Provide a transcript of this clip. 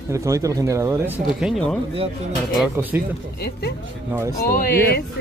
Mira qué bonito el generador ese pequeño, ¿eh? Para probar cositas. ¿Este? No, este. Oh, ese.